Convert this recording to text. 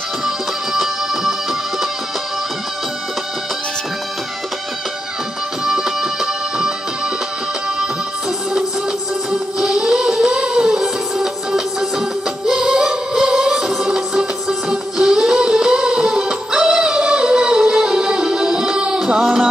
കാണാ.